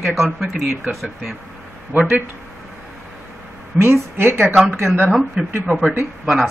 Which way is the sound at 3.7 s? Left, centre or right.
Right.